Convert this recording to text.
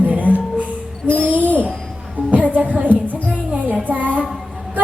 เลยนะ นี่ เธอจะเคยเห็นฉันได้ยังไงเหรอจ๊ะ